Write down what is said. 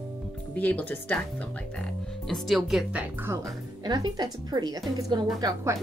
Be able to stack them like that and still get that color. And I think that's pretty. I think it's going to work out quite